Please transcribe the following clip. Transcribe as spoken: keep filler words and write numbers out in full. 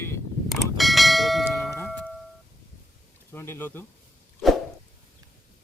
లోతు ఎంత లోతు ఉంటుందన్నమాట. చూడండి లోతు.